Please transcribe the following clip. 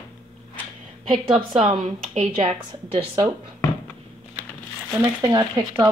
Picked up some Ajax dish soap. The next thing I picked up